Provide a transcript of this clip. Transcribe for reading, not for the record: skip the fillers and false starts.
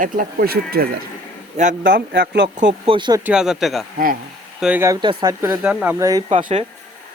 1,65,000। একদম 1,65,000 টাকা। হ্যাঁ। তো এই গাভিটা সাইড করে দেন, আমরা এই পাশে।